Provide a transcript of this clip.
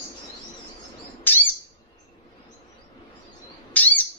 (no speech)